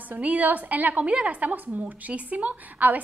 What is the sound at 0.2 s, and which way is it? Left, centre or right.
A woman's voice, right.